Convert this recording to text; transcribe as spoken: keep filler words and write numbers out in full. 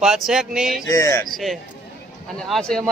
ભાત છે કે નહીં? છે. છે. અને આ છે.